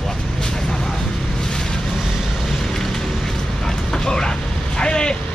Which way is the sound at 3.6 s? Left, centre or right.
Left.